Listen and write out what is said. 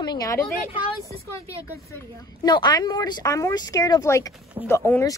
Coming out of it. Then how is this going to be a good video? No, I'm more scared of like the owners.